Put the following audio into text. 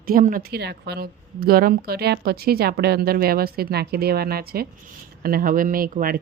મધ્યમ નથી રાખવાનું, ગરમ કર્યા પછી જ આપણે અંદર વ્યવસ્થિત નાખી દેવાના છે. અને હવે મેં એક વાડકી.